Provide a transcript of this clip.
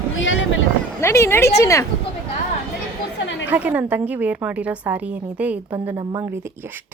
ನಡಿ ನಡಿ ಚಿನ್ನ. ಹಾಗೆ ನನ್ನ ತಂಗಿ ವೇರ್ ಮಾಡಿರೋ ಸ್ಯಾರಿ ಏನಿದೆ, ಇದು ಬಂದು ನಮ್ಮ ಅಂಗಡಿದೆ. ಎಷ್ಟು.